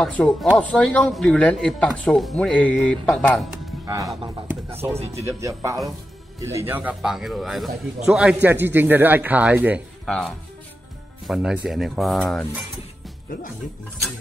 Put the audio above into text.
白素哦，所以讲榴莲会白素，阮会白棒。啊，素是一粒一粒白咯，伊连了甲放彼落来咯。所以爱食之前就爱开者。啊，原来是按呢款。